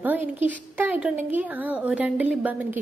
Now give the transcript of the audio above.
അപ്പോൾ എനിക്ക് ഇഷ്ടമായിട്ടുണ്ടെങ്കിൽ ആ രണ്ട് ലിപ് ബാം എനിക്ക്.